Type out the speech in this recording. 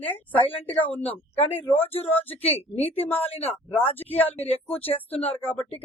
Silent గా ఉన్నాం. కానీ రోజు రోజుకి నీతి మాలిన రాజకీయాలు మీరు ఎక్కువ చేస్తున్నారు కాబట్టి.